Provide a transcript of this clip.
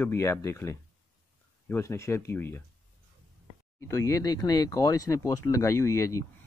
भी है, आप देख लें जो इसने शेयर की हुई है। तो ये देख लें, एक और इसने पोस्ट लगाई हुई है जी।